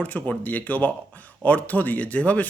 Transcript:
চোপড় দিয়ে, কেউ বা অর্থ দিয়ে, যেভাবে।